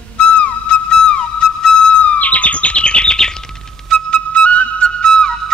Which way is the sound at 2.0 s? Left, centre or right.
Left.